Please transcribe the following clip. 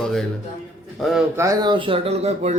बघायला. काय नाव शर्टाला काय पडलं?